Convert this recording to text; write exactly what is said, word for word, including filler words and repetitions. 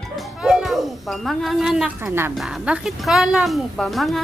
Kala mo ba manganganak ka na ba? Bakit kala mo ba mga